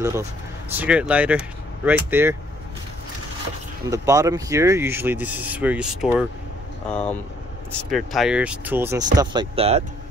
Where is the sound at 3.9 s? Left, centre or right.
Centre.